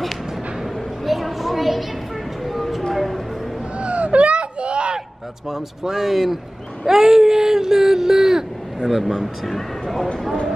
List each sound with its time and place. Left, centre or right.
1.0 s a sound: centre
3.8 s whimper: right
5.5 s speech: centre
8.8 s speech: centre